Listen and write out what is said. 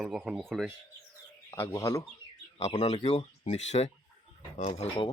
আপোনালোকৰ সন্মুখলৈ আগবঢ়ালোঁ। আপোনালোকেও নিশ্চয় ভাল পাব।